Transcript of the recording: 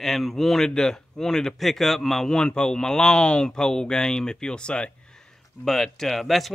And wanted to pick up my one pole, my long pole game, if you'll say. But that's